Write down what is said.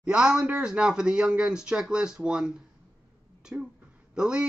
The Islanders, now for the Young Guns checklist. 1, 2. The Leafs.